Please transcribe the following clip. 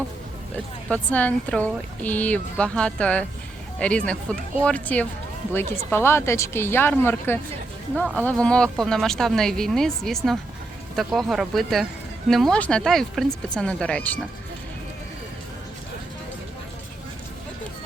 По центру і багато різних фудкортів, були якісь палаточки, ярмарки. Ну, але в умовах повномасштабної війни, звісно, такого робити не можна, та і в принципі це недоречно.